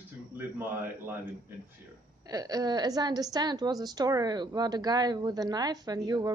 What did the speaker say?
To live my life in fear. As I understand, it was a story about a guy with a knife, and you were